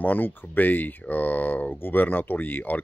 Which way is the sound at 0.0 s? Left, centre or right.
Left.